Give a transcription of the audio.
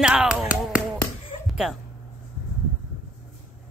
No. Go.